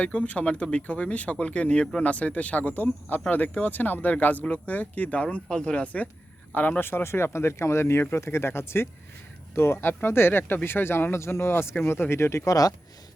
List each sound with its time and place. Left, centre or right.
0.0 s speech: left
5.5 s speech: centre; by 12.4 s left
12.5 s speech: left